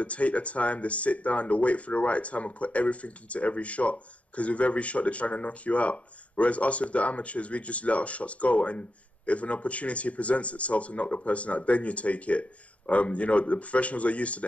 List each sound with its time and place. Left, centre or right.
0.0 s speech: left